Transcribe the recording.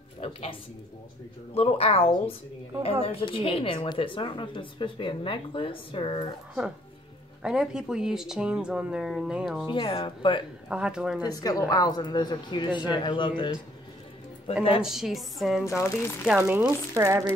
Focus. Little owls. Oh, and there's a chain in with it, so I don't know if it's supposed to be a necklace or... Huh. I know people use chains on their nails. Yeah, but I'll have to learn how to do that. It's got little owls, and those are cute as shit. I love those. But and then she sends all these gummies for everybody.